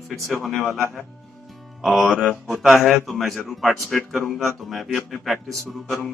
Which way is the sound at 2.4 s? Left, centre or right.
Centre.